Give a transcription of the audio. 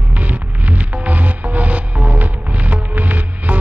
(no speech)